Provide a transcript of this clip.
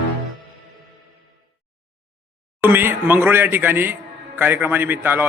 तुम्ही मंगरुळ या ठिकाणी कार्यक्रमानिमित्त आलो.